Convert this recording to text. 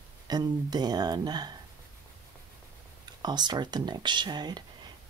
And then I'll start the next shade.